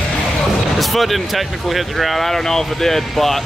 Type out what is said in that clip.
His foot didn't technically hit the ground. I don't know if it did, but.